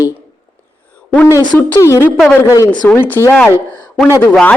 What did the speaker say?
உன்னை சுற்றி இருப்பவர்களின் சூழ்ச்சியால் உனது